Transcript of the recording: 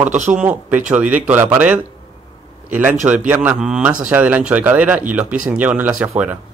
Muerto sumo, pecho directo a la pared, el ancho de piernas más allá del ancho de cadera y los pies en diagonal hacia afuera.